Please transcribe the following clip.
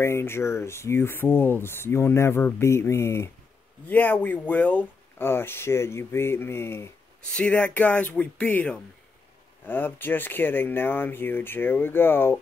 Rangers, you fools, you'll never beat me. Yeah, we will. Oh shit, you beat me. See that, guys? We beat him. Up, just kidding. Now I'm huge. Here we go.